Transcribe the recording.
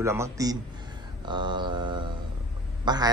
Là Martin Bát 2.